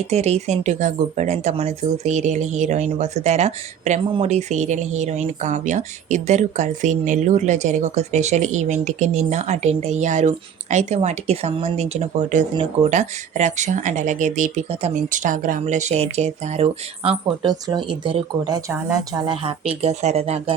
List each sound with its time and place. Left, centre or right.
0.1 s speech: right